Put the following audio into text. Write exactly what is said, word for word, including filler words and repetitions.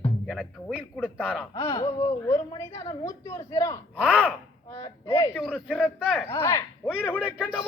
எனக்கு உயிர் கொடுத்தாராம். ஓஹோ, ஒரு மணி தான், ஆனா நூத்தி ஒரு சிரம். ஆ, நூத்தி ஒரு சிரத்தை உயிர் கொடுக்கின்ற.